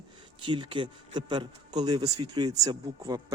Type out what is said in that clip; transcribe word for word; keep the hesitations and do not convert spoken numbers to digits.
Тільки тепер, коли висвітлюється буква П,